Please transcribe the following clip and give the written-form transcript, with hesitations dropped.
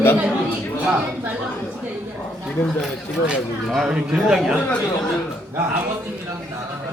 기름장에 찍어가지고. 아, 여기 기름장이야?